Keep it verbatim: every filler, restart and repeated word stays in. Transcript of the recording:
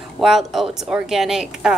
Wild Oats Organic uh,